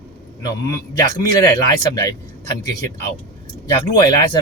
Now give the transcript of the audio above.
ເນາະ. ຢາກມີລາຍໄດ້ຫຼາຍສ່ຳໃດ ທ່ານກໍເຮັດເອົາ, ຢາກລວຍຫຼາຍສ່ຳ